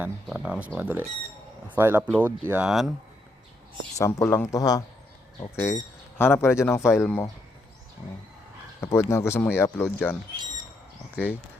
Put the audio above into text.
Para mas madali. File upload, yan. Sample lang to ha. Okay. Hanap ka na dyan ng file mo. Na pwede na gusto mong i-upload dyan. Okay.